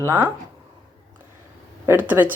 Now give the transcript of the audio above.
எடுத்து வச்சு.